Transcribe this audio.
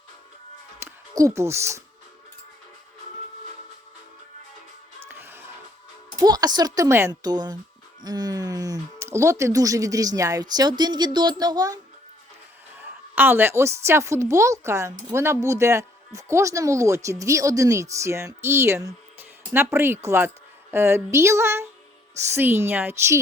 Куплс. По асортименту лоти дуже відрізняються один від одного. Але ось ця футболка, вона буде в кожному лоті дві одиниці. І, наприклад, біла, синя чи